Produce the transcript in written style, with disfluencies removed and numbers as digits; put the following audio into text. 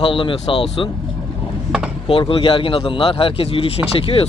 Havlamıyor sağ olsun. Korkulu gergin adımlar. Herkes yürüyüşünü çekiyor ya.